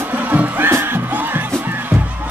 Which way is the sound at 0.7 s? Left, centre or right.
Right.